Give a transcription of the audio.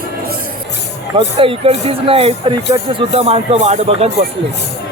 फक्त इकडचीच नाही तर इकडचे सुद्धा माणसं वाट बघत बसले.